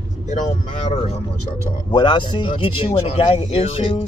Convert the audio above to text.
It don't matter how much I talk. What I see get you in a gang of issues.